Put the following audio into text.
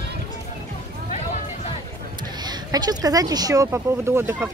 Хочу сказать еще по поводу отдыха в